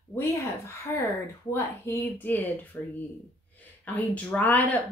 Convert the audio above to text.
We have heard what he did for you, how he dried up